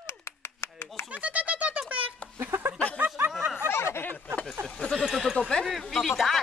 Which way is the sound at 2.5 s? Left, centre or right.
Right.